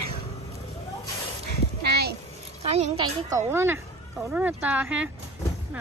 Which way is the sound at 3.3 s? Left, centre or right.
Centre.